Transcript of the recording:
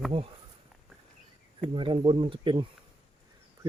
โอ้ ขึ้นมาด้านบนมันจะเป็น